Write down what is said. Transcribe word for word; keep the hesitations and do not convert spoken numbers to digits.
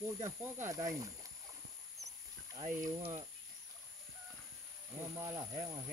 Povo de afogado ainda. Aí uma, uma mala ré, uma.